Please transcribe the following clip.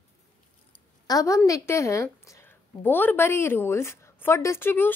अब हम देखते हैं Borbury rules for distribution.